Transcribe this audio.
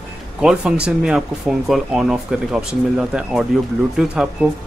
Call function में आपको phone call on off करने का ऑप्शन मिल जाता है। ऑडियो ब्लूटूथ आपको।